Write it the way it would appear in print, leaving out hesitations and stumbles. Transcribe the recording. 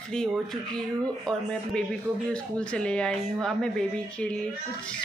Free हो चुकी हूँ और मैं अपने बेबी को भी स्कूल से ले आई हूँ। अब मैं बेबी के लिए कुछ